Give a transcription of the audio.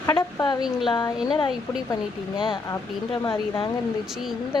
அடப்பாவீங்களா, என்னடா இப்படி பண்ணிட்டீங்க அப்படின்ற மாதிரி தாங்க இருந்துச்சு. இந்த.